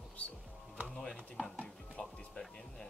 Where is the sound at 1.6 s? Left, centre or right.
Centre.